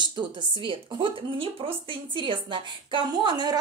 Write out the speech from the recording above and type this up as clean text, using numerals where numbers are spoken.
Что-то, Свет. Вот мне просто интересно, кому она